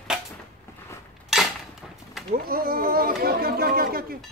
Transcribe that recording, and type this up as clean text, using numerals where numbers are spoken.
Oh, occhio, occhio, occhio, occhio, occhio.